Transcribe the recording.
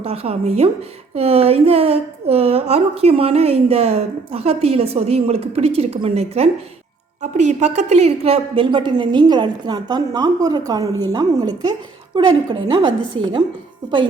அமையும். இந்த ஆரோக்கியமான இந்த அகத்தியில சொதி உங்களுக்கு பிடிச்சிருக்கும்னு நினைக்கிறேன். அப்படி பக்கத்தில் இருக்கிற பெல் பட்டனை நீங்கள் அழுத்தினா தான் நான் போடுற காணொலியெல்லாம் உங்களுக்கு உடனுக்குடனே வந்து சேரும். இப்போ.